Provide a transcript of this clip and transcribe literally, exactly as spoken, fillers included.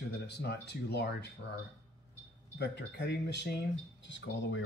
Sure that it's not too large for our Vector cutting machine. Just go all the way